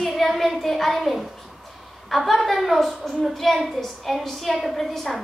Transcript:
Realmente alimentos? Apórtannos os nutrientes e enerxía que precisamos?